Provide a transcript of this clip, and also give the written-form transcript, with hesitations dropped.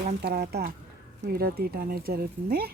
తర్వాత వీడియో తీయటం అనేది జరుగుతుంది.